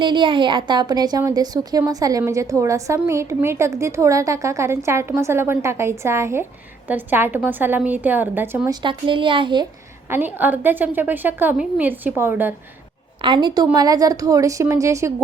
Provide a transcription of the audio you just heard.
आहे. आता आपण याच्यामध्ये सुके मसाले म्हणजे थोडासा मीठ, मीठ अगदी थोडा टाका कारण चाट मसाला पण टाकायचा आहे. तर चाट मसाला मी इथे अर्धा चमच टाकलेली आहे आणि अर्ध्या चमच्यापेक्षा कमी मिरची पावडर. आणि तुम्हाला जर थोडीशी म्हणजे अशी.